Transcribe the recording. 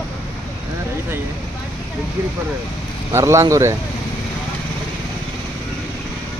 मरलांगुरे।